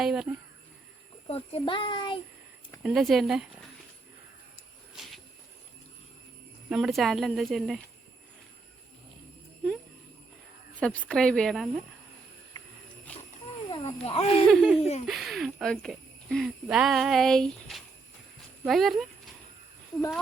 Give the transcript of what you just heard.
By പറഞ്ഞേ. Okay, bye. എന്താ ചെയ്യണ്ടേ? നമ്മുടെ ചാനൽ എന്താ ചെയ്യണ്ടേ? സബ്സ്ക്രൈബ് ചെയ്യണമെന്ന്. Okay, bye bye പറഞ്ഞേ.